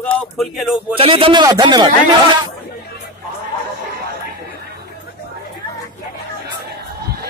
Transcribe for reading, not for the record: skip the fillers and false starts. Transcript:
खुल के लोग। चलिए, धन्यवाद धन्यवाद।